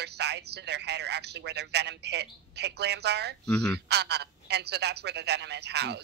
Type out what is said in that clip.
Sides to their head are actually where their venom pit glands are. Mm-hmm. And so that's where the venom is housed.